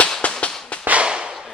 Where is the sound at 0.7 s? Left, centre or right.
Left.